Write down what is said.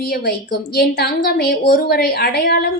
வைக்கும். என் தங்கமே, ஒருவரை அடையாளம்.